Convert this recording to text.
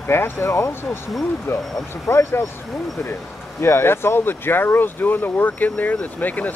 Fast and also smooth though. I'm surprised how smooth it is. Yeah, that's all the gyros doing the work in there that's making it